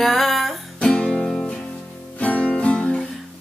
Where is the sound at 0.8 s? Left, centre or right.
Centre.